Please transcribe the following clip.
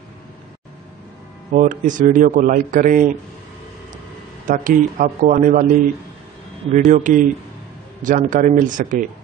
और इस वीडियो को लाइक करें ताकि आपको आने वाली वीडियो की जानकारी मिल सके।